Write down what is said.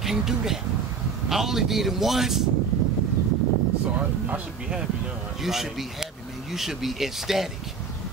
Can't do that. I only did it once. So I should be happy, huh? You should be happy, man. You should be ecstatic.